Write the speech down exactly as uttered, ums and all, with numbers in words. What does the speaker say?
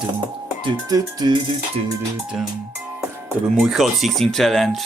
Tu, tu, tu, tu, tu, tu, tu. To był mój Hot sixteen Challenge.